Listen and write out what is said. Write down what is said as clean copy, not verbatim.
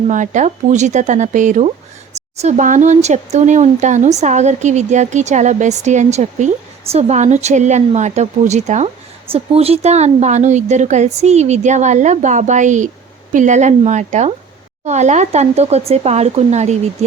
అనమాట. పూజిత తన పేరు. సో భాను అని చెప్తూనే ఉంటాను, సాగర్కి విద్యకి చాలా బెస్ట్ అని చెప్పి. సో భాను చెల్లి అనమాట పూజిత. సో పూజిత అండ్ భాను ఇద్దరు కలిసి ఈ విద్య వాళ్ళ బాబాయి పిల్లలన్నమాట. సో అలా తనతో కొద్దిసేపు ఆడుకున్నాడు ఈ విద్య.